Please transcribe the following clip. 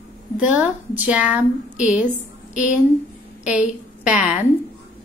The jam is in a pan.